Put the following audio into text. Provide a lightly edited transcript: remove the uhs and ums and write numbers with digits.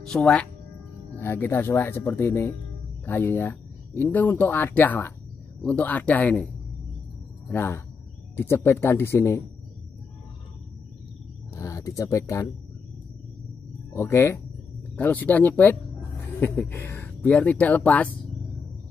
Suwek. Nah, kita suwek seperti ini kayunya. Ini untuk adah, Pak. Untuk adah ini. Nah, dicepetkan di sini. Nah, dicepetkan. Oke. Kalau sudah nyepet, biar tidak lepas.